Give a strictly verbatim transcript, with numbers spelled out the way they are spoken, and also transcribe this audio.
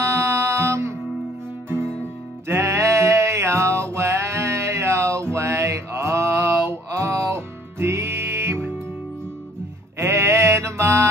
Day away, away, oh, oh, deep in my.